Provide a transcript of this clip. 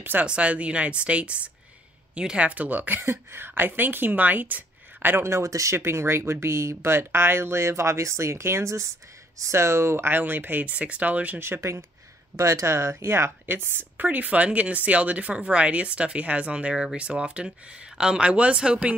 Outside of the United States, you'd have to look. I think he might. I don't know what the shipping rate would be, but I live obviously in Kansas, so I only paid $6 in shipping. But yeah, it's pretty fun getting to see all the different variety of stuff he has on there every so often. I was hoping